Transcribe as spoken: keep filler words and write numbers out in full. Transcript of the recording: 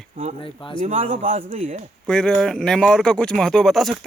हाँ, नहीं, पास। नेमावर का पास का ही है। फिर नेमावर का कुछ महत्व बता सकते?